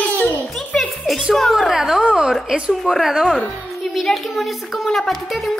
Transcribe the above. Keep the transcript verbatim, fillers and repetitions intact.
Es un Tipex, Es un borrador, es un borrador. Y mirad qué mono, es como la patita de un